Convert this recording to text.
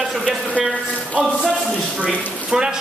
Special guest appearance on Sesame Street for National.